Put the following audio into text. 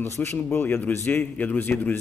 Наслышан был я друзей, я друзей друзей.